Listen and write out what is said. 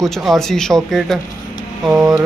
कुछ RC socket और।